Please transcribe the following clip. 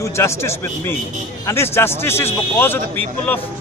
Do justice with me. And this justice is because of the people of